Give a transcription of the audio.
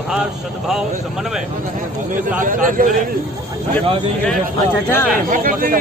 सद्भाव, समन्वय के साथ काम करें। मुझे खुशी है।